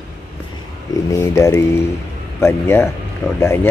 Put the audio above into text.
Ini dari bannya, rodanya.